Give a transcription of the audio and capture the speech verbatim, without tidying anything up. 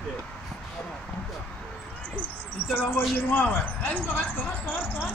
Il t'avait envoyé loin, ouais. Allez, reste, reste, reste, reste.